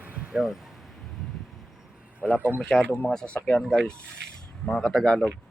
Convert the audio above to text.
Yun. Wala pang masyadong mga sasakyan guys, mga Katagalog.